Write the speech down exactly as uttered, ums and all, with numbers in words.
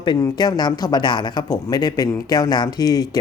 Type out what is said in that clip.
เป็นแก้วน้ำธรรมดานะครับผมไม่ได้เป็นแก้วน้ำที่เก็บ